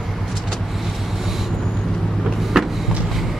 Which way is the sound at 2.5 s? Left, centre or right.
Centre.